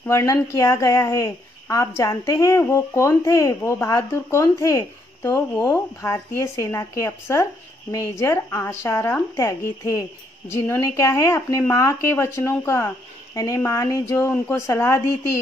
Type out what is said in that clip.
वर्णन किया गया है। आप जानते हैं वो कौन थे, वो बहादुर कौन थे? तो वो भारतीय सेना के अफसर मेजर आशाराम त्यागी थे, जिन्होंने क्या है अपने माँ के वचनों का, यानी माँ ने जो उनको सलाह दी थी।